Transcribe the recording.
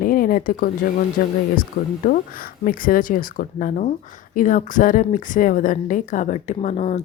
నేనైతే కొంచెం కొంచెంగా వేసుకుంటూ మిక్సీలో చేసుకుంటున్నాను. ఇది ఒకసారి మిక్సీ అవ్వదండి, కాబట్టి మనం.